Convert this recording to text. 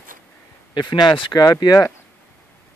If you're not subscribed yet,